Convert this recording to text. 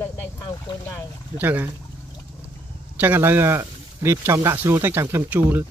ដៃខាងកូនដែរ អញ្ចឹងហ៎អញ្ចឹងឥឡូវរៀបចំដាក់ស្រួលទៅចាំខ្ញុំជូន។